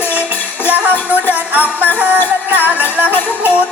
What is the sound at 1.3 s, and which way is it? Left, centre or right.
Jingle bell, right.